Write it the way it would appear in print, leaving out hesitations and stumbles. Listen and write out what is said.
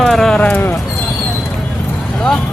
வராங்க.